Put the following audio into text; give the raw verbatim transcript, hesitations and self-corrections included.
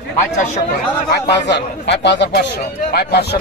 আয় চারশো কয়, আয় পাঁচ হাজার, আয় পাঁচ হাজার পাঁচশো, আয় পাঁচশো।